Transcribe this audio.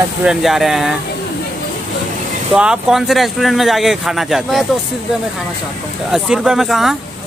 Restaurant जा रहे हैं, तो आप कौन से रेस्टोरेंट में जाके खाना चाहते हैं? मैं तो 80 रुपये में खाना चाहता हूँ। 80 रुपये में कहाँ?